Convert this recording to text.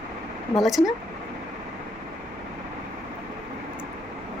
ভালো আছে না?